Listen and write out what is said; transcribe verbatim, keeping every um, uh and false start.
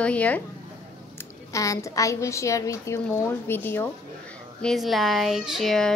Here, and I will share with you more video. Please like, share.